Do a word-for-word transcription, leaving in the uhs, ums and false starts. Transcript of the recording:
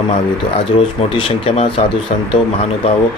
આવ્યું હતું. આજરોજ મોટી સંખ્યામાં સાધુ સંતો, મહાનુભાવો.